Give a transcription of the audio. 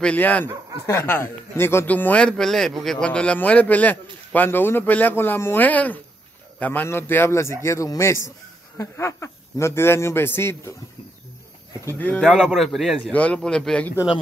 Peleando. Ni con tu mujer pelees, porque cuando la mujer pelea, cuando uno pelea con la mujer, la mano no te habla siquiera un mes. No te da ni un besito. Te habla por experiencia. Yo hablo por experiencia. Aquí está la